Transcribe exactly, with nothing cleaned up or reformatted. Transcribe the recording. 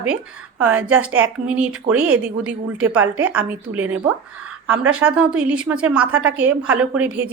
Just এক minute করেই এদিক ওদিক উল্টে পাল্টে আমি তুলে নেব। আমরা সাধারণত ইলিশ মাছের মাথাটাকে ভালো করে ভেজে।